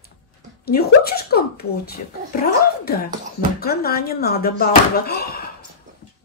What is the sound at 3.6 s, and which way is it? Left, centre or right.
Speech, left.